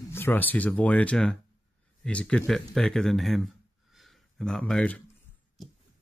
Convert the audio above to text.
Thrust, he's a Voyager. He's a good bit bigger than him in that mode.